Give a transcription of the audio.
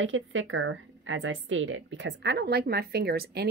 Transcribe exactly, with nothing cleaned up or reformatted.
Like it thicker, as I stated, because I don't like my fingers any.